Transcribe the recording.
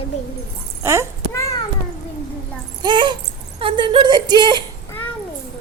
ഏ? ഏ, അതെന്നോട് തെറ്റിയേ?